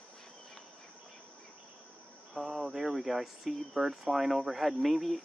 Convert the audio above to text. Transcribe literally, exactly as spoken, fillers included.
Oh, there we go. I see bird flying overhead. Maybe.